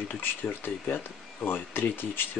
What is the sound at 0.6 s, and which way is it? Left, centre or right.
Speech, left.